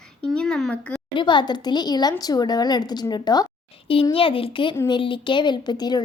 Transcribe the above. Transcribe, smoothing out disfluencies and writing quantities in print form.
ഇനി നമുക്ക് ഒരു പാത്രത്തിൽ ഇളം ചൂടുവെള്ളം എടുത്തിട്ടുണ്ട് കേട്ടോ. ഇനി അതിലേക്ക് നെല്ലിക്ക വലുപ്പത്തിലുള്ള